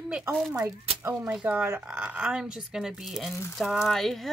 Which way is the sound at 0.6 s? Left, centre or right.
Right.